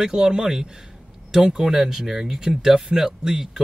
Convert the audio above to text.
Make a lot of money. Don't go into engineering. You can definitely go.